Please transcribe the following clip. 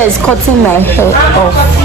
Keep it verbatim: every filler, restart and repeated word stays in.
Is cutting my hair off.